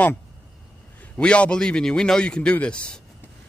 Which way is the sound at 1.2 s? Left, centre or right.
Centre.